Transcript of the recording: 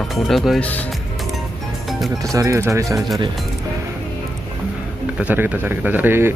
Kuda guys. Yuk kita cari ya, cari, cari, cari. Kita cari, kita cari, kita cari.